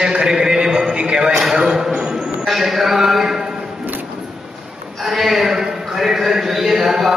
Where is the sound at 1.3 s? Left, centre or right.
Centre.